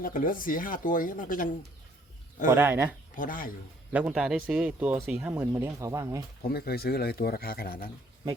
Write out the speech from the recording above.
แล้วก็เหลือสี่ห้าตัวอย่างเงี้ยมันก็ยัง พอได้นะ พอได้อยู่ แล้วคุณตาได้ซื้อไอ้ตัว4-5 หมื่นมาเลี้ยงเขาบ้างไหม ผมไม่เคยซื้อเลยตัวราคาขนาดนั้น ไม่